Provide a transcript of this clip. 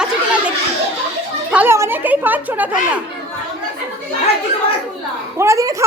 আছে কিনা দেখছি। তাহলে অনেকেই পাচ্ছ না তোমরা। কোনোদিন।